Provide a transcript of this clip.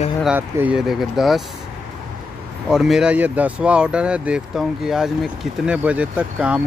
रात के ये देखे 10 और मेरा ये 10वां ऑर्डर है। देखता हूँ कि आज मैं कितने बजे तक काम